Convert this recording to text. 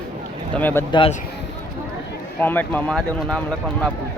તમે બધા જ કોમેન્ટમાં મહાદેવનું નામ લખવાનું ના ભૂલતા.